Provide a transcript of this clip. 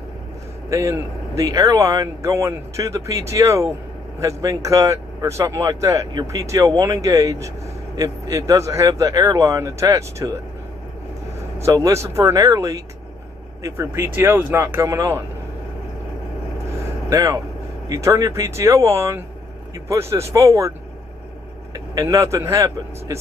then the airline going to the PTO has been cut or something like that. Your PTO won't engage if it doesn't have the airline attached to it. So listen for an air leak if your PTO is not coming on. Now, you turn your PTO on, you push this forward, and nothing happens. It